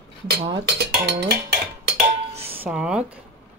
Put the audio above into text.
भात और साग।